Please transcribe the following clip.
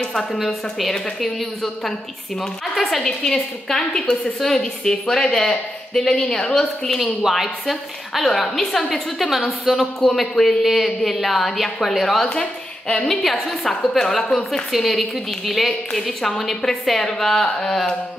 Fatemelo sapere perché io li uso tantissimo. Altre salviettine struccanti, queste sono di Sephora ed è della linea Rose Cleaning Wipes. Allora, mi sono piaciute ma non sono come quelle di Acqua alle Rose. Mi piace un sacco però la confezione richiudibile che diciamo ne preserva.